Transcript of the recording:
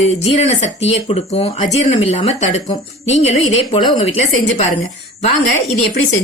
ஜீரண சக்தியை கொடுக்கும், அஜீரணம் இல்லாம தடுக்கும். நீங்களும் இதே போல உங்க வீட்டுல செஞ்சு பாருங்க. வாங்க இது எப்படி செஞ்சு.